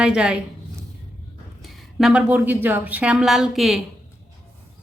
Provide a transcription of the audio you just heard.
যায়। Number বর্গীর job, Shyamlal কে?